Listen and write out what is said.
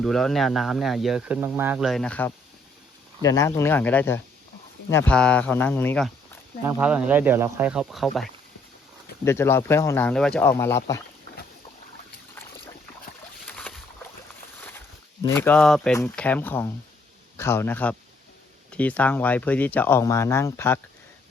ดูแล้วเนี่ยน้ำเนี่ยเยอะขึ้นมากๆเลยนะครับ เดี๋ยวนั่งตรงนี้ก่อนก็ได้เธอ เนี่ยพาเขานั่งตรงนี้ก่อน นั่งพักก่อนก็ได้เดี๋ยวเราค่อยเข้าไป เดี๋ยวจะรอเพื่อนของนางด้วยว่าจะออกมารับปะนี่ก็เป็นแคมป์ของเขานะครับ ที่สร้างไว้เพื่อที่จะออกมานั่งพัก